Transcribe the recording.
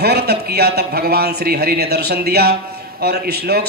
घोर तप किया, तब भगवान श्री हरि ने दर्शन दिया। और श्लोक।